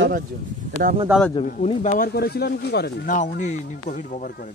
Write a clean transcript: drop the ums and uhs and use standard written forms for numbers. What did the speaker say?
এটা আপনার দাদার জমি। উনি ব্যবহার করেছিলেন কি করেন? না, উনি নিমকোভিট ব্যবহার করেন।